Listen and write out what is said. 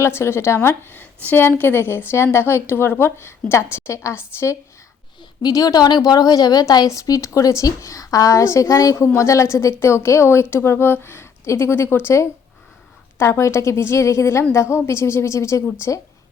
লাগছিল সেটা আমার শ্রেয়ানকে দেখে। শ্রেয়ান দেখো একটু পর পর যাচ্ছে আসছে। ভিডিওটা অনেক বড় হয়ে যাবে তাই স্পিড করেছি। আর সেখানেই খুব মজা লাগছে দেখতে ওকে। ও একটু পর পর এদিক ওদিক করছে। তারপর এটাকে ভিজিয়ে রেখে দিলাম। দেখো পিছিয়ে পিছিয়ে পিছিয়ে পিছিয়ে ঘুরছে।